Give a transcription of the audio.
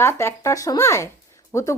রাত 1টার সময় ভুতু।